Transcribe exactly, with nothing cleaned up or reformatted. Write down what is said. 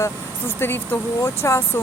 Служителів того часу.